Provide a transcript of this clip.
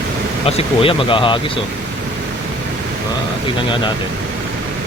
Ah, si Kuya maghahagis oh. Ah, tingnan nga natin.